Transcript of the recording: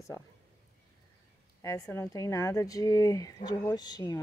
Ó. Essa não tem nada de roxinho.